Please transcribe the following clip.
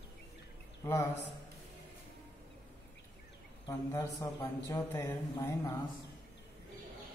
Plus 1575 minus.